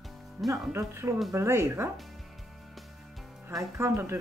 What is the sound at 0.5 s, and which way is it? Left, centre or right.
Speech, right.